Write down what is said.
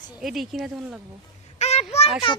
এডি কিনে দেওয়ান লাগবো। আর সব।